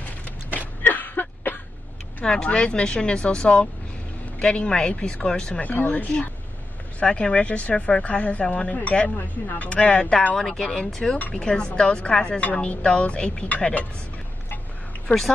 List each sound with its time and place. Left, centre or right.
0.5 s a sound: left
2.2 s speech: centre
5.5 s speech: left
7.0 s speech: left
10.3 s speech: centre